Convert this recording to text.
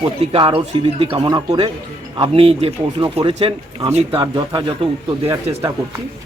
পত্রিকা আরও শ্রীবৃদ্ধি কামনা করে আপনি যে প্রশ্ন করেছেন আমি তার যথাযথ উত্তর দেওয়ার চেষ্টা করছি।